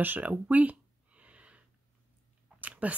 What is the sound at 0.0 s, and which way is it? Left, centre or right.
Speech, right.